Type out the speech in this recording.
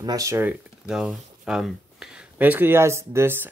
I'm not sure though. Basically, guys, this